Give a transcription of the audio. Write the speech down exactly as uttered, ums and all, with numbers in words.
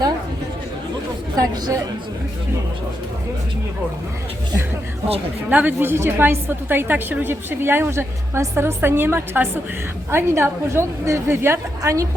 Także o, nawet widzicie Państwo, tutaj tak się ludzie przewijają, że pan starosta nie ma czasu ani na porządny wywiad, ani